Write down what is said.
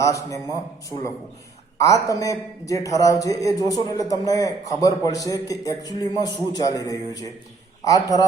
Last નેમમાં શું લખવું. આ તમે જે ઠરાવ છે એ જોશો ને એટલે તમને ખબર પડશે કે એકચ્યુઅલીમાં શું ચાલી રહ્યું છે. આ ઠરાવ.